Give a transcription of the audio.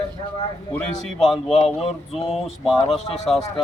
कुरेशी बांधवावर जो महाराष्ट्र शासना.